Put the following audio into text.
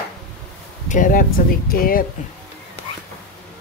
Carrot sedikit.